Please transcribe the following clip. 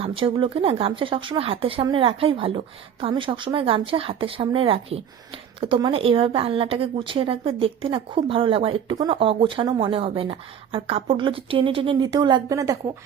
গামছাগুলোকে না, গামছা সবসময় হাতের সামনে রাখাই ভালো। তো আমি সবসময় গামছা হাতের সামনে রাখি। তো তোমরা না এভাবে আলনাটাকে গুছিয়ে রাখবে, দেখতে না খুব ভালো লাগবে, আর একটু কোনো অগোছানো মনে হবে না। আর কাপড়গুলো যে টেনে টেনে নিতেও লাগবে না। দেখো।